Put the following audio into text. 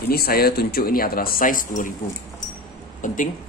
Ini saya tunjuk ini adalah saiz 2000. Penting.